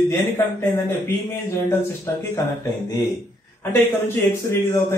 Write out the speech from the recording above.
దేనికి కనెక్ట్ అయిందంటే female genital system కి కనెక్ట్ అయింది. అంటే ఇక్కడ నుంచి ఎగ్స్ రిలీజ్ అవుతాయి.